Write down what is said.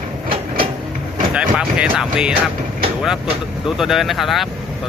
ใช้ปั๊ม K3B นะครับ ดูนะครับดูตัวเดินนะครับตัว